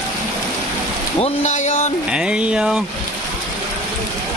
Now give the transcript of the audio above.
উন্নয়ন।